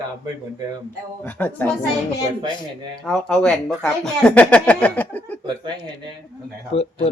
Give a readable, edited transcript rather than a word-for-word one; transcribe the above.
ตาไม่เหมือนเดิม แต่ว่าบ่ใส่แว่น เปิดไฟให้แน่ เอาแว่นบ่ครับ ใส่แว่นแน่ เปิดไฟให้แน่ ตรงไหนครับ เปิด